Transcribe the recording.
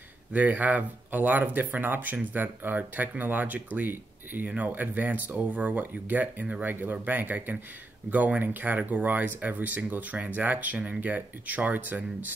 They have a lot of different options that are technologically, advanced over what you get in the regular bank. I can go in and categorize every single transaction and get charts and